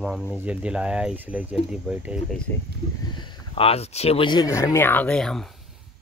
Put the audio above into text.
हमने जल्दी लाया, इसलिए जल्दी बैठे. कैसे आज 6 बजे घर में आ गए हम.